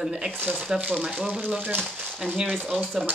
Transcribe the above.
And the extra stuff for my overlocker. And here is also my